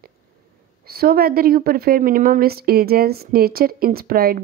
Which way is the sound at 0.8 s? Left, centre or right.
Right.